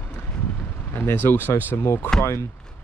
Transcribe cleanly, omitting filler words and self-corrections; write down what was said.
And there's also some more chrome.